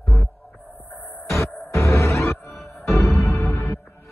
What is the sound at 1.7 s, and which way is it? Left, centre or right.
Music, left.